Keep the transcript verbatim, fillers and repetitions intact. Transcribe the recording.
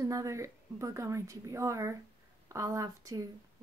Another book on my T B R. I'll have to